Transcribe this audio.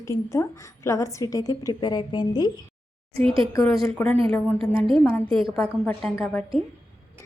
Flower sweet అయితే prepare అయిపోయింది. Sweet ఎక్కువ రోజులు కూడా నిలువ ఉంటుందండి, మనం తీగపాకం పట్టాం కాబట్టి.